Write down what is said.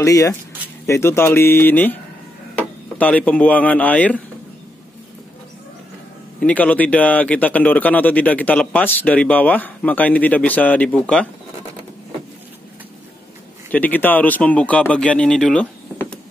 Ya, yaitu tali ini, tali pembuangan air. Ini kalau tidak kita kendorkan atau tidak kita lepas dari bawah, maka ini tidak bisa dibuka. Jadi kita harus membuka bagian ini dulu.